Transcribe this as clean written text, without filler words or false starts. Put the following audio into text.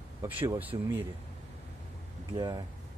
Вообще во всем мире для